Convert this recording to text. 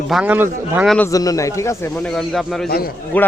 ভাঙানোর জন্য নাই, ঠিক আছে? মনে করেন যে আপনার ওই যে গোড়া।